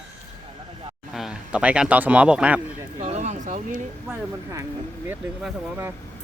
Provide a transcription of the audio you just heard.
ต่อไปการต่อสมอบกนะครับ เราระวังเสานี้นี่ว่ามันห่างเมตรหนึ่งมาสมอมา